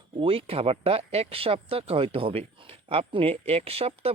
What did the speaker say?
ওই খাবারটা এক সপ্তাহ খাওয়াইতে হবে। আপনি এক সপ্তাহ।